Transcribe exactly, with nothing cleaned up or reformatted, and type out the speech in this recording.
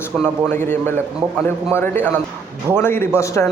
తెలుసుకున్న భువనగిరి ఎమ్మెల్యే కుంభం అనిల్ కుమార్ రెడ్డి అనంత భువనగిరి బస్టాండ్.